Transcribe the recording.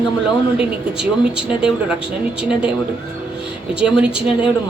నుండి నీకు జీవం ఇచ్చిన దేవుడు, రక్షణనిచ్చిన దేవుడు, విజయమునిచ్చిన దేవుడు.